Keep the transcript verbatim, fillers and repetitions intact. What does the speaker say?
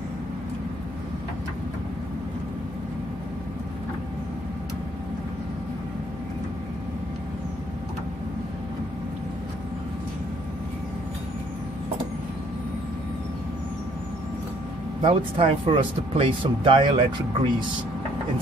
Now it's time for us to place some dielectric grease.